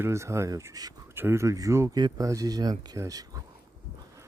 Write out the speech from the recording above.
사하여 주시고 저희를 유혹에 빠지지 않게 하시고.